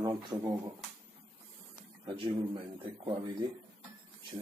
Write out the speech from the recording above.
Un altro poco agevolmente qua, vedi? Ce